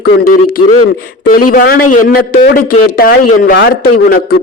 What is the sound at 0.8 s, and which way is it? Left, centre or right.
A man's voice, left.